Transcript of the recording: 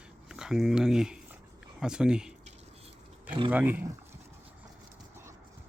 강릉이, 화순이, 평강이.